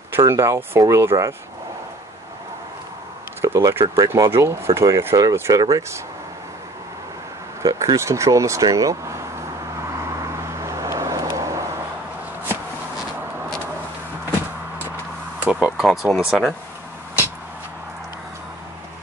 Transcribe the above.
Turn dial four-wheel drive. It's got the electric brake module for towing a trailer with trailer brakes. It's got cruise control on the steering wheel. Flip up console in the center.